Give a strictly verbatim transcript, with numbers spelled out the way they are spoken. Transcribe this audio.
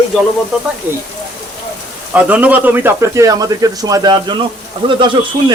এই জলবদ্ধতা এই। আহ, ধন্যবাদ অমিত আপনাকে আমাদেরকে একটু সময় দেওয়ার জন্য। আসলে দর্শক শুনলেন।